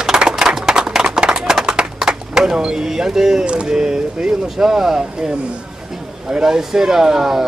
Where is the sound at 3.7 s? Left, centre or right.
Centre.